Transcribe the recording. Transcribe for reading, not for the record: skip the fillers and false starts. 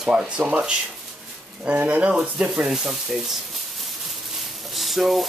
That's why it's so much. And I know it's different in some states. So.